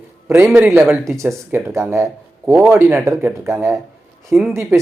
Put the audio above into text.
Primary level teachers கேட்டிருக்காங்க, coordinator கேட்டிருக்காங்க, ஹிந்தி.